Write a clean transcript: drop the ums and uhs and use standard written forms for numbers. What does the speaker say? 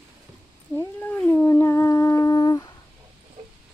Hello, Luna.